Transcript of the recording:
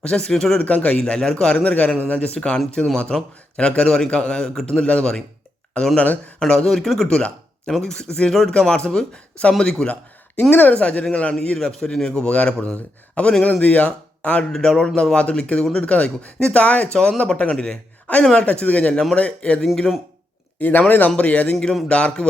പക്ഷേ സ്ക്രീൻഷോട്ട് എടുക്കാൻ കഴിയില്ല. എല്ലാവർക്കും അറിയുന്നൊരു കാര്യമാണ്. ഞാൻ ജസ്റ്റ് കാണിച്ചെന്ന് മാത്രം. ചില ആൾക്കാർ പറയും കിട്ടുന്നില്ല എന്ന് പറയും. അതുകൊണ്ടാണ് കണ്ടോ, അത് ഒരിക്കലും കിട്ടില്ല. നമുക്ക് സ്ക്രീൻഷോട്ട് എടുക്കാൻ വാട്സപ്പ് സമ്മതിക്കില്ല. ഇങ്ങനെ വരുന്ന സാഹചര്യങ്ങളാണ് ഈ ഒരു വെബ്സൈറ്റ് നിങ്ങൾക്ക് ഉപകാരപ്പെടുന്നത്. അപ്പോൾ നിങ്ങൾ എന്ത് ചെയ്യുക, ആ ഡൗൺലോഡ് എന്ന ഭാഗത്ത് ക്ലിക്ക് ചെയ്തുകൊണ്ട് എടുക്കാൻ സാധിക്കും. ഇനി താഴെ ചുവന്ന ബട്ടൺ കണ്ടില്ലേ, അതിന് മേലെ ടച്ച് ചെയ്ത് കഴിഞ്ഞാൽ നമ്മുടെ ഈ നമ്പർ ഏതെങ്കിലും ഡാർക്ക്.